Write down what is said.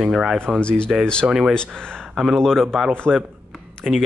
Their iPhones these days. So anyways, I'm gonna load up Bottle Flip, and you